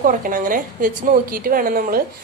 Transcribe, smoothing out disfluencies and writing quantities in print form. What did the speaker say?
കുറയ്ക്കണം. അങ്ങനെ വെച്ച് നോക്കിയിട്ട് വേണം നമ്മൾ.